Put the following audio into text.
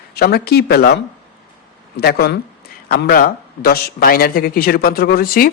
আমরা কি পেলাম দেখুন, আমরা 10 বাইনারি থেকে কিসে রূপান্তর করেছি?